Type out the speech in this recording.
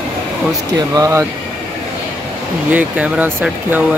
उसके बाद ये कैमरा सेट किया हुआ।